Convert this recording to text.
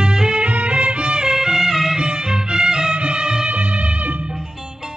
(no speech)